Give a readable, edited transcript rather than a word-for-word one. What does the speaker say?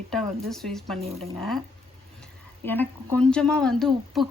லைட்டாக வந்து ஸ்வீஸ் பண்ணி விடுங்க. எனக்கு கொஞ்சமாக வந்து உப்பு.